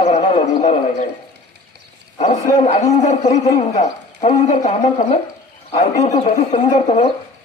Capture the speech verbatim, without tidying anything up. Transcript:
Bubagrano logi ma rwlainai. Abo agi leader kwrwi kwrwi wngkha, tabuk leader kaham mankha na, I P F T jothesto leader tongo.